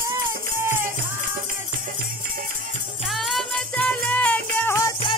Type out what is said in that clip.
धाम चलेंगे हो।